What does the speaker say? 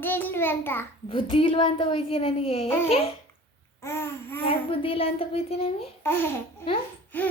ಇಲ್ವಂತ. ಬುದ್ಧಿ ಇಲ್ವಾ ಅಂತ ಬೈತೀಯ ನನಗೆ? ಯಾಕೆ ಯಾಕೆ ಬುದ್ಧಿ ಇಲ್ಲ ಅಂತ ಬೈತೀಯ ನನಗೆ? ಹಾಂ.